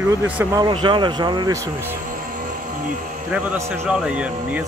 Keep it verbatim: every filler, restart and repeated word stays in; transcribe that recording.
Ljudi se malo žale, žalili su mi se. I treba da se žale, jer nije